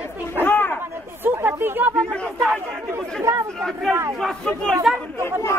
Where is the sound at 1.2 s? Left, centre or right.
Right.